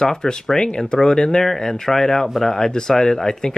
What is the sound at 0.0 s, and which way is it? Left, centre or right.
Speech, centre.